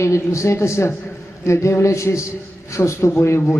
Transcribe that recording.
Відноситися, не дивлячись, що з тобою буде.